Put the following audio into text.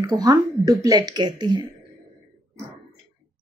को हम डुप्लेट कहते हैं।